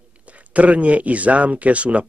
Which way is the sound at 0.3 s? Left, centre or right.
Right.